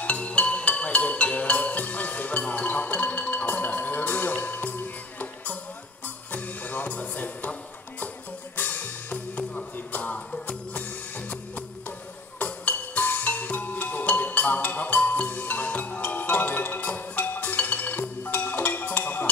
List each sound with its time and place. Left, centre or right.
0.0 s music: left
8.5 s music: left